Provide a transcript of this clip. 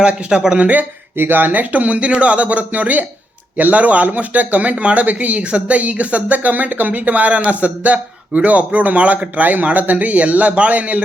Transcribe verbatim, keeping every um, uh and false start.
ಹೇಳಕ್ಕೆ ಇಷ್ಟಪಡ್ತೇನೆ ರೀ. ಈಗ ನೆಕ್ಸ್ಟ್ ಮುಂದಿನ ವಿಡಿಯೋ ಅದ ಬರುತ್ತೆ ನೋಡ್ರಿ. ಎಲ್ಲರೂ ಆಲ್ಮೋಸ್ಟ್ ಕಮೆಂಟ್ ಮಾಡಬೇಕ್ರಿ. ಈಗ ಸದ್ಯ ಈಗ ಸದ್ಯ ಕಮೆಂಟ್ ಕಂಪ್ಲೀಟ್ ಮಾರ ನಾ ಸದ್ಯ ವಿಡಿಯೋ ಅಪ್ಲೋಡ್ ಮಾಡಕ್ಕೆ ಟ್ರೈ ಮಾಡತ್ತೇನ್ರಿ. ಎಲ್ಲ ಭಾಳ ಏನಿಲ್ಲ.